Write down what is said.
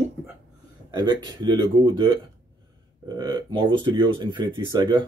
Avec le logo de Marvel Studios Infinity Saga.